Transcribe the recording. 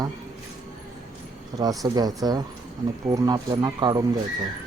तर असं घ्यायचं आहे आणि पूर्ण आपल्याला काढून घ्यायचं आहे.